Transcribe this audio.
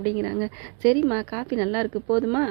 அப்படிங்கிறாங்க. சரிம்மா காஃபி நல்லா இருக்கு போதுமா?